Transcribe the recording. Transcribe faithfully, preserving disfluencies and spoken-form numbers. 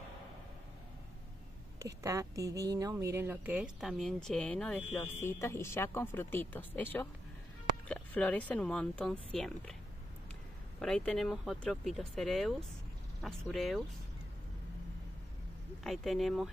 Que está divino, miren lo que es, también lleno de florcitas y ya con frutitos. Ellos florecen un montón siempre. Por ahí tenemos otro Pilocereus azureus. Ahí tenemos